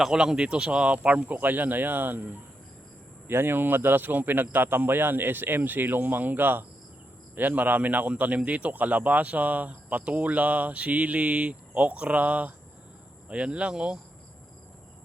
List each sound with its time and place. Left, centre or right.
0.0 s speech: centre; by 2.4 s right
3.2 s speech: right; by 14.0 s centre